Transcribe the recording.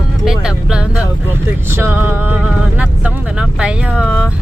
Bé tập lên đó rồi nát tông để nó phải.